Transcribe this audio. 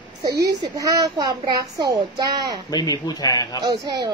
25ความรักโสดจ้า ไม่มีผู้แชร์ครับ เออใช่